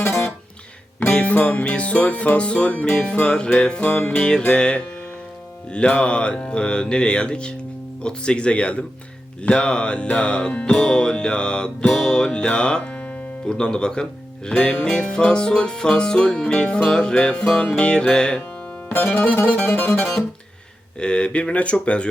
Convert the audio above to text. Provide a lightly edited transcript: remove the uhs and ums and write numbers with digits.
Mi, fa, mi, sol, fa, sol, mi, fa, re, fa, mi, re. La, nereye geldik? 38'e geldim. La, la, do, la, do, la. Buradan da bakın. Re, mi, fa, sol, fa, sol, mi, fa, re, fa, mi, re. Birbirine çok benziyor.